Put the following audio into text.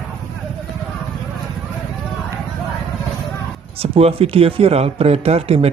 Sebuah video viral beredar di